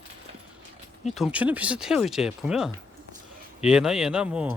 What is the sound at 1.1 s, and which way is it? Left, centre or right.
Speech, centre.